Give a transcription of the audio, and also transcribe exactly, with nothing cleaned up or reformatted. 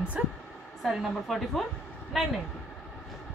Saree number forty four nine ninety.